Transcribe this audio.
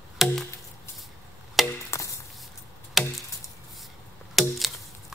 (no speech)